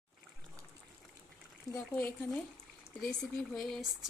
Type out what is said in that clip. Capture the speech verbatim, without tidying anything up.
দেখো এখানে রেসিপি হয়ে এসছে।